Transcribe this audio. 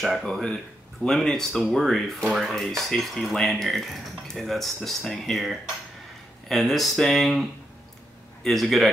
Shackle. It eliminates the worry for a safety lanyard. Okay, that's this thing here. And this thing is a good idea.